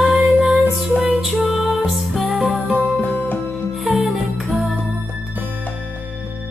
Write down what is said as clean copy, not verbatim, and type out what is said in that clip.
Silence raindrops fell and a cold.